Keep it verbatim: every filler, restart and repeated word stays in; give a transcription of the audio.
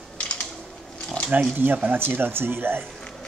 好，那一定要把它接到这里来。